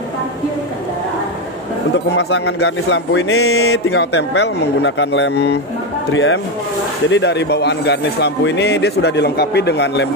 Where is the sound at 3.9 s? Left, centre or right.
Left.